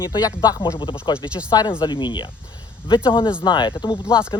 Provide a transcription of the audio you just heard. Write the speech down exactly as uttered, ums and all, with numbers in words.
То як дах може бути пошкоджений, чи сайдинг з алюмінія? Ви цього не знаєте, тому, будь ласка,